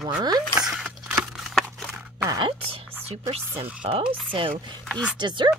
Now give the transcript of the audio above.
Want, but super simple. So these dessert